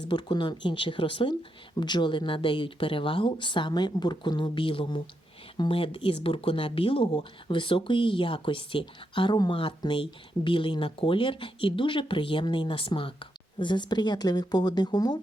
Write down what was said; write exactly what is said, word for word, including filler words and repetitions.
З буркуном інших рослин бджоли надають перевагу саме буркуну білому. Мед із буркуна білого високої якості, ароматний, білий на колір і дуже приємний на смак. За сприятливих погодних умов.